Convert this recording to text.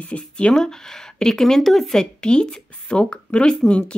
Системы рекомендуется пить сок брусники.